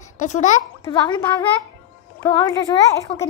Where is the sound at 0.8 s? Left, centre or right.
Centre.